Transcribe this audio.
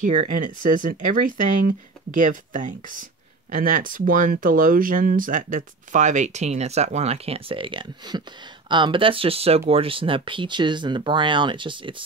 Here, and it says, in everything give thanks. And that's 1 Thessalonians, that's 5:18. That's that one I can't say again. But that's just so gorgeous. And the peaches and the brown, it's